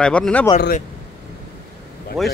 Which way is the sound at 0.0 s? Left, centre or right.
Centre.